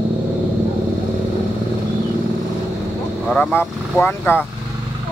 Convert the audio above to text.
Para mapuan ka.